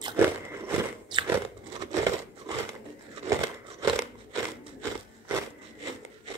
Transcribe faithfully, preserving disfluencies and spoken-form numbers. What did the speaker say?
(no speech)